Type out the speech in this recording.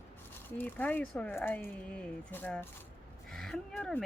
이 바위솔 아이 제가 한여름에.